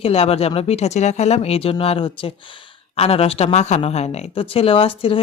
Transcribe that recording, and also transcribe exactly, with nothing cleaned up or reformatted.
বিকেলে আবার যে আমরা পিঠা চিরা খাইলাম, এই জন্য আর হচ্ছে আনারসটা মাখানো হয় নাই। তো ছেলেও অস্থির হয়ে।